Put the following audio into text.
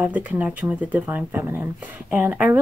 The connection with the divine feminine. And I really